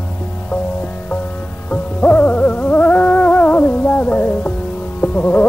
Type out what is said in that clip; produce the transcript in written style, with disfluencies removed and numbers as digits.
(no speech)